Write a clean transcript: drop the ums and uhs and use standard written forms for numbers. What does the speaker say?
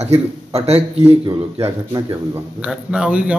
आखिर अटैक किए क्यों लोग, क्या घटना क्या हुई वहाँ पे? घटना हुई कि।